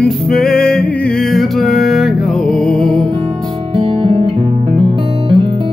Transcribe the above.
Fading out.